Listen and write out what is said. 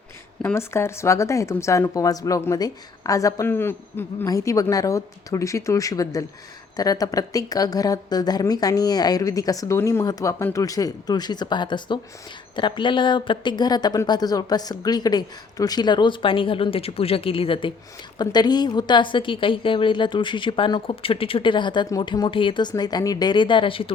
नमस्कार, स्वागत आहे तुमचं अनुपमास ब्लॉगमध्ये. आज आपण माहिती बघणार आहोत थोडीशी तुळशीबद्दल. तर आता प्रत्येक घरात धार्मिक आणि आयुर्वेदिक असं दोन्ही महत्त्व आपण तुळशीचं पाहत असतो. तर आपल्याला प्रत्येक घरात आपण पाहतो जवळपास सगळीकडे तुळशीला रोज पाणी घालून त्याची पूजा केली जाते. पण तरीही होतं असं की काही काही वेळेला तुळशीची पानं खूप छोटे छोटे राहतात, मोठे मोठे येतच नाहीत आणि डेरेदार अशी.